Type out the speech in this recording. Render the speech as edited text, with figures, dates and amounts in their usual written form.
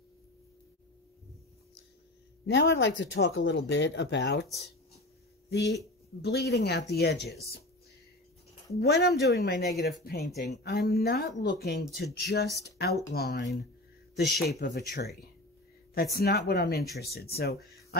Now I'd like to talk a little bit about the bleeding out the edges. When I'm doing my negative painting, I'm not looking to just outline the shape of a tree. That's not what I'm interested. So